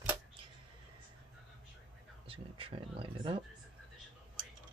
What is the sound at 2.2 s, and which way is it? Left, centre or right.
Speech, right.